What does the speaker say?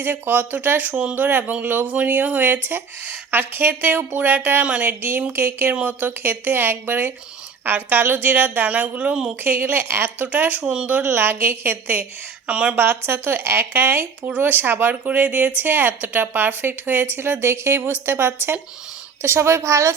যে কতটা সুন্দর এবং লোভনীয় হয়েছে। আর খেতেও পুরাটা মানে ডিম কেকের মতো খেতে একবারে। আর কালো জিরার দানাগুলো মুখে গেলে এতটা সুন্দর লাগে খেতে। আমার বাচ্চা তো একাই পুরো সাবার করে দিয়েছে, এতটা পারফেক্ট হয়েছিল দেখেই বুঝতে পারছেন। তো সবাই ভালো।